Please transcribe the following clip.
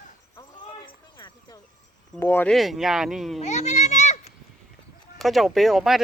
เอามันบ่แม่นคือหญ้าที่เจ้า บ่เด้หญ้านี่ เขาเจ้าไปออกมา